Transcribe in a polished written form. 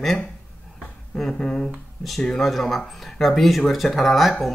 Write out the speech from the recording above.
မယ်။อืมမရှိဘူးနော်ကျွန်တော်မှာအဲ့တော့ PHP တစ်ချက်ထားထားလိုက်ပုံ။